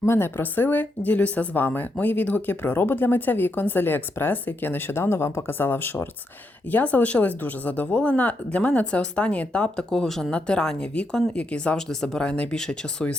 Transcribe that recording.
Мене просили, ділюся з вами. Мої відгуки про робот для миття вікон з AliExpress, який я нещодавно вам показала в Shorts. Я залишилась дуже задоволена. Для мене це останній етап такого вже натирання вікон, який завжди забирає найбільше часу і